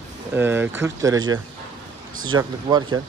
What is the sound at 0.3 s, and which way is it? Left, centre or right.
Speech, centre.